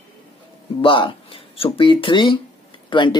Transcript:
bar. So P3 20.